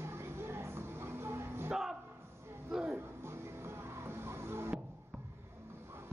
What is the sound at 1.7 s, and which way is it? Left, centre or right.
Music, centre.